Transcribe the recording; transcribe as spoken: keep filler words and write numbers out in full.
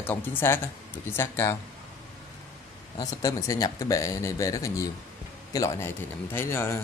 Công chính xác, độ chính xác cao. Đó, sắp tới mình sẽ nhập cái bệ này về rất là nhiều. Cái loại này thì mình thấy.